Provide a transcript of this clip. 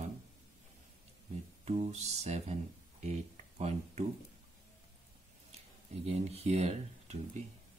278.2. Again here it will be.